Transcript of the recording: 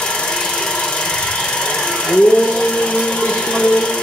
Om Vishnu.